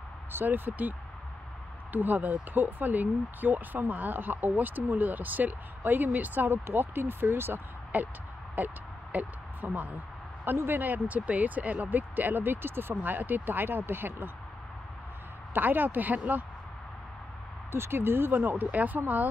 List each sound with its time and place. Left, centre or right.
0.3 s speech: right
7.9 s speech: right
10.4 s speech: right
15.5 s speech: right
17.6 s speech: right